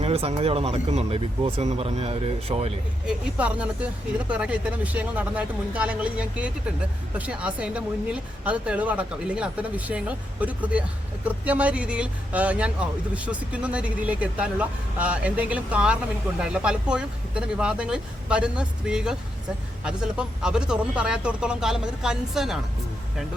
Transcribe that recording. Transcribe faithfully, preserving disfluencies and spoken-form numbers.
അങ്ങനെ ഒരു സംഗതി അവിടെ നടക്കുന്നുണ്ട് ബിഗ് ബോസ് എന്ന് പറഞ്ഞ ഒരു ഷോയിൽ. ഈ- ഈ പറഞ്ഞ കണക്ക് ഇതിന് പിറകെ ഇത്തരം വിഷയങ്ങൾ നടന്നതായിട്ട് മുൻകാലങ്ങളിൽ ഞാൻ കേട്ടിട്ടുണ്ട്. പക്ഷേ ആ എന്റെ മുന്നിൽ അത് തെളിവടക്കം ഇല്ലെങ്കിൽ അത്തരം വിഷയങ്ങൾ ഒരു കൃത്യ കൃത്യമായ രീതിയിൽ ആ, ഞാൻ ഓ, ഇത് വിശ്വസിക്കുന്നു എന്ന രീതിയിലേക്ക് എത്താനുള്ള ആ, എന്തെങ്കിലും കാരണം എനിക്കുണ്ടായില്ല. പലപ്പോഴും ഇത്തരം വിവാദങ്ങളിൽ വരുന്ന സ്ത്രീകൾ സ- അത് ചിലപ്പം അവർ തുറന്ന് പറയാത്തോടത്തോളം കാലം അതൊരു കൺസേൺ ആണ്. രണ്ടു.